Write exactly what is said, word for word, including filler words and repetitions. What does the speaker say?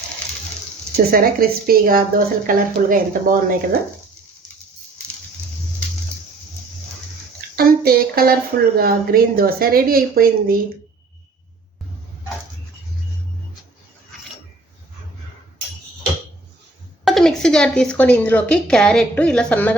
చూసారా, క్రిస్పీగా దోశలు కలర్ఫుల్గా ఎంత బాగున్నాయి కదా. అంతే, కలర్ఫుల్గా గ్రీన్ దోశ రెడీ అయిపోయింది. తర్వాత మిక్సీ జార్ తీసుకొని ఇందులోకి క్యారెట్ ఇలా సన్నగా